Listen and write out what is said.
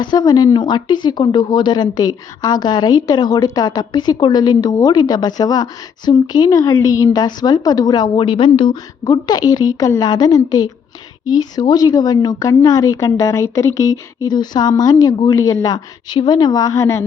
ಬಸವನನ್ನು ಅಟ್ಟಿಸಿಕೊಂಡು ಹೋದರಂತೆ. ಆಗ ರೈತರ ಹೊಡೆತ ತಪ್ಪಿಸಿಕೊಳ್ಳಲೆಂದು ಓಡಿದ ಬಸವ ಸುಂಕೇನಹಳ್ಳಿಯಿಂದ ಸ್ವಲ್ಪ ದೂರ ಓಡಿ ಬಂದು ಗುಡ್ಡ ಏರಿ ಕಲ್ಲಾದನಂತೆ. ಈ ಸೋಜಿಗವನ್ನು ಕಣ್ಣಾರೆ ಕಂಡ ರೈತರಿಗೆ ಇದು ಸಾಮಾನ್ಯ ಗೂಳಿಯಲ್ಲ, ಶಿವನ ವಾಹನ.